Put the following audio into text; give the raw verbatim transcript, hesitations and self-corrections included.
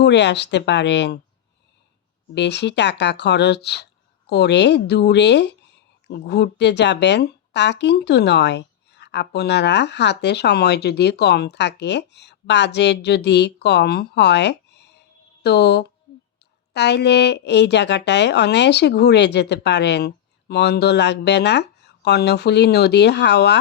ঘুরে আসতে পারেন। বেশি টাকা খরচ করে দূরে ঘুরতে যাবেন তা কিন্তু নয়। আপনারা হাতে সময় যদি কম থাকে, বাজেট যদি কম হয়, তো তাইলে এই জায়গাটায় অনায়াসে ঘুরে যেতে পারেন, মন্দ লাগবে না। কর্ণফুলী নদীর হাওয়া।